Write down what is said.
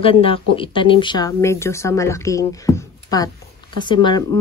Maganda kung itanim siya medyo sa malaking pot kasi.